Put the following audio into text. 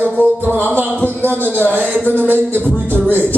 Folk come on, I'm not putting nothing in there. I ain't finna make the preacher rich.